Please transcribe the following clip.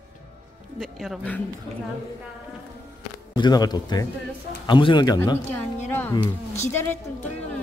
네, 여러분. 무대 나갈 때 어때? 아무 생각이 안 나? 이게 아니라 기다렸던 떨렸는데.